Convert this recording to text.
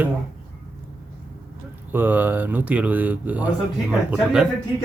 170 ml போட்டிருக்கேன்.